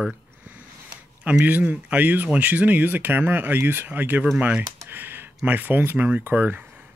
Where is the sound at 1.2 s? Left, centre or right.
Centre.